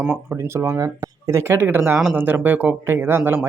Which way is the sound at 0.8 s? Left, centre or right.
Right.